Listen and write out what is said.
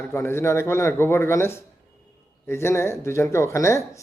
গণেশ, এই জন্য অনেকে বলে না গোবর গণেশ, এই জন্যে দুজনকে ওখানে।